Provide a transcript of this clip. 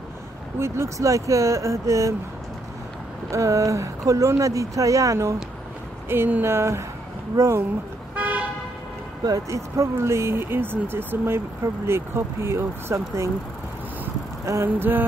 It looks like the Colonna di Traiano in Rome, but it probably isn't. It's maybe probably a copy of something. And